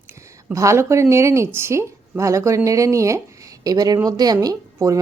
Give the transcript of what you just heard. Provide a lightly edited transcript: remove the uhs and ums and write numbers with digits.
ভালো করে নেড়ে নিচ্ছি। ভালো করে নেড়ে নিয়ে এবার এর মধ্যে আমি পরিমাণ